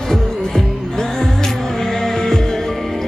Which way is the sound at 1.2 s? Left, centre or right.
Centre.